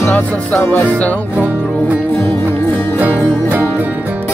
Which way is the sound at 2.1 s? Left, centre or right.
Left.